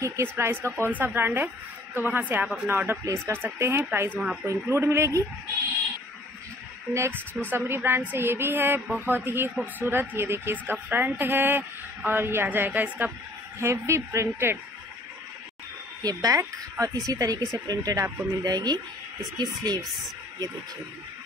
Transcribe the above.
कि किस प्राइस का कौन सा ब्रांड है, तो वहाँ से आप अपना ऑर्डर प्लेस कर सकते हैं। प्राइस वहाँ आपको इंक्लूड मिलेगी। नेक्स्ट मुसमरी ब्रांड से ये भी है, बहुत ही खूबसूरत। ये देखिए इसका फ्रंट है और ये आ जाएगा इसका हैवी प्रिंटेड ये बैक, और इसी तरीके से प्रिंटेड आपको मिल जाएगी इसकी स्लीव्स। ये देखिए।